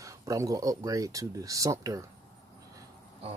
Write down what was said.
But I'm gonna upgrade to the Sumpter.